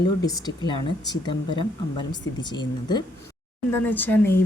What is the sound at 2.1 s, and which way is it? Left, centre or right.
Speech, centre.